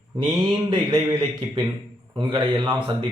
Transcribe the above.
நீண்ட இடைவேளைக்கு பின் உங்களை எல்லாம்.